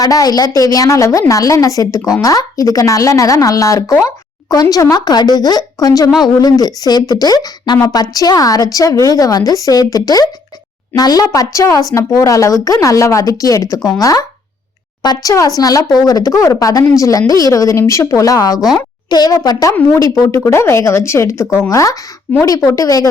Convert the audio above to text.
கடாயில் தேவையான அளவு நல்லெண்ணெய் சேர்த்துக்கோங்க. இதுக்கு நல்லெண்ணெய் தான் நல்லா இருக்கும். கொஞ்சமாக கடுகு, கொஞ்சமாக உளுந்து சேர்த்துட்டு நம்ம பச்சையாக அரைச்ச விழுதை வந்து சேர்த்துட்டு நல்லா பச்சை வாசனை போகிற அளவுக்கு நல்லா வதக்கி எடுத்துக்கோங்க. பச்சை வாசனைலாம் போகிறதுக்கு ஒரு 15லேருந்து 20 நிமிஷம் போல் ஆகும். தேவைப்பட்டால் மூடி போட்டு கூட வேக வச்சு எடுத்துக்கோங்க. மூடி போட்டு வேக